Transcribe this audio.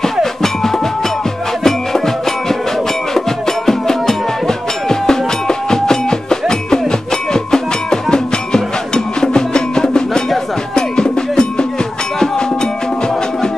Nangesa.